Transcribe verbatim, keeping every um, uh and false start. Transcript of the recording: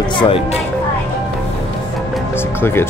It's like, so click it.